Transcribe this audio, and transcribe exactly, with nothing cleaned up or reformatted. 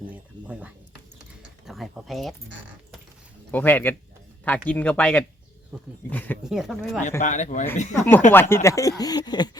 เนี่ยทำไม่ไหว ต้องให้พ่อแพทย์ พอแพทย์ก็ถ้ากินเข้าไปก็ เนี่ยทนไม่ไหว เมียปะได้ผมไว้ บ่ไหวได้